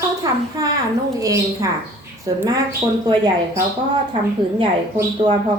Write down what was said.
ทำผ้านุ่งเองค่ะ ส่วนมากคนตัวใหญ่เขาก็ทำผืนใหญ่คนตัวพอ